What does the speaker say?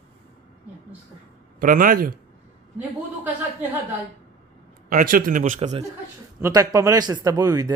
Ні, не скажу. Про Надю? Не буду казати, не гадай. А що ти не будеш казати? Не хочу. Ну так помреш, і з тобою уйде.